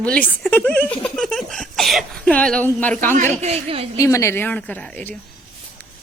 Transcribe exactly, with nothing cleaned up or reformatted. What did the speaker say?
બોલીશ. હાલો, હું મારું કામ કરું. એ મને રેણ કરાવે રહ્યો.